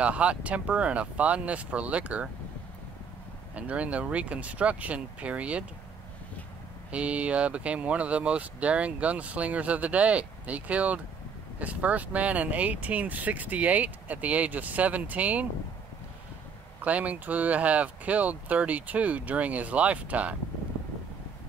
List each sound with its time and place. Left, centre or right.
0.0 s speech: centre
3.5 s speech: centre
6.9 s speech: centre
16.8 s speech: centre